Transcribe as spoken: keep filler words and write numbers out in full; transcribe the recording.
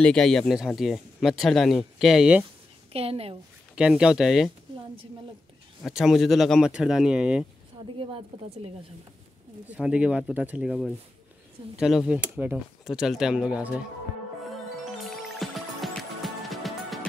लेके आइए अपने साथ ये मच्छरदानी। क्या है ये? कैन है वो। कैन क्या होता है ये? लंच में लगता है। अच्छा, मुझे तो लगा मच्छरदानी है ये। शादी के बाद पता चलेगा सब। शादी के बाद पता चलेगा बोल। चलो फिर बैठो, तो चलते हैं हम लोग यहाँ से।